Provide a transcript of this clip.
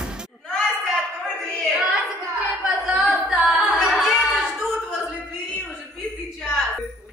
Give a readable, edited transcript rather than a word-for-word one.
Настя, открой дверь! Настя, быстрее, пожалуйста! Дети ждут возле двери уже битый час.